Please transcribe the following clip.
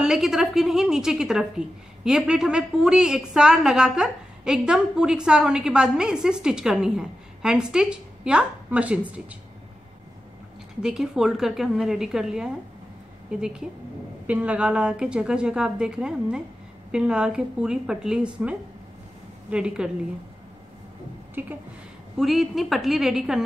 पल्ले की तरफ की नहीं, नीचे की तरफ की। ये प्लेट हमें पूरी एकसार लगाकर एकदम पूरी एकसार होने के बाद में इसे स्टिच करनी है, हैंड स्टिच या मशीन स्टिच। देखिए फोल्ड करके हमने रेडी कर लिया है। ये देखिए पिन लगा लगा के जगह जगह आप देख रहे हैं हमने पिन लगा के पूरी पटली इसमें रेडी कर ली है। ठीक है, पूरी इतनी पटली रेडी करने।